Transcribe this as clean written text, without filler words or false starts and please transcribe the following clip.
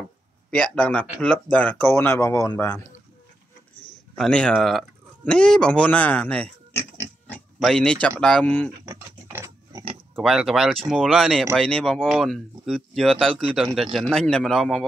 ពាក់ដឹងថាផ្លឹបដឹងថាកូនហើយបងប្អូនបាទអានេះនេះបងប្អូនណានេះបីនេះចាប់ដើមកវែលកវែលឈ្មោលហើយនេះបីនេះបងប្អូនគឺយកទៅគឺទាំងតែចំណេញតែម្ដងបងប្អូន។